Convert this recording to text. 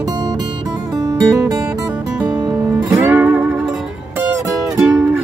(no speech)